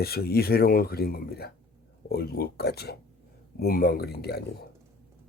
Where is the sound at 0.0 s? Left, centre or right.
Left.